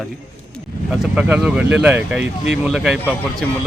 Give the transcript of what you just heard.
कालचा प्रकार जो घडलेला आहे, काही इथली मुलं, काही प्रॉपरची मुलं.